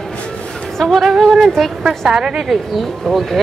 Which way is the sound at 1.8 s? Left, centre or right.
Centre.